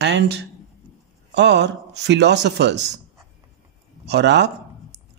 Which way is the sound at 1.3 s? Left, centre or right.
Right.